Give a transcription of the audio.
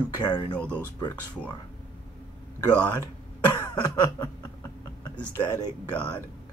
You carrying all those bricks for? God? Is that it, God?